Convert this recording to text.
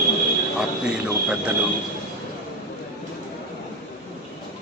ఆత్మీయులు, పెద్దలు.